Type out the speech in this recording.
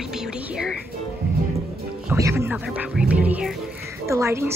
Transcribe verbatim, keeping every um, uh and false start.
Beauty here. Oh, we have another Bowery Beauty here. The lighting's